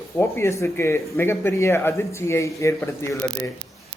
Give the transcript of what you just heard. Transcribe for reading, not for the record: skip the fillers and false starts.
ஓபிஎஸ்க்கு மிகப்பெரிய அதிர்ச்சியை ஏற்படுத்தியுள்ளது.